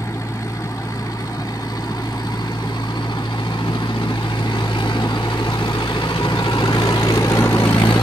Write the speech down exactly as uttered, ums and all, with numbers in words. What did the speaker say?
(no speech)